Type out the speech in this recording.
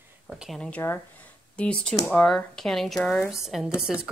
or canning jar. These two are canning jars, and this is